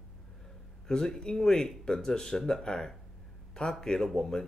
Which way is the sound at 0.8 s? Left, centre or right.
Centre.